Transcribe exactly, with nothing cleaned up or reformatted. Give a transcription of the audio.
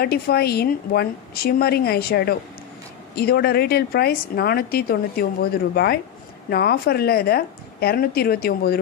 Thirty five in one shimmering eyeshadow. இதோட retail price நானூற்றி தொண்ணூற்றி ஒம்பது ரூபாய். நான் ஆஃபரில் இதை இரநூத்தி இருபத்தி ஒம்பது.